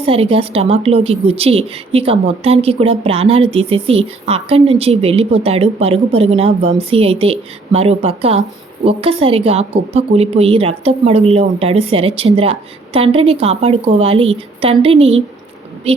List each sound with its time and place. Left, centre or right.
0.0 s a woman's voice: right